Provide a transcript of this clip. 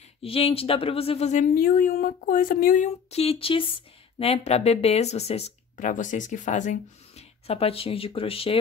Gente, dá pra você fazer mil e uma coisa, 1001 kits, né, pra bebês, pra vocês que fazem sapatinhos de crochê.